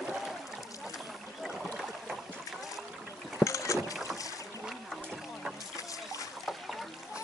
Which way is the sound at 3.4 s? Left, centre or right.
Left.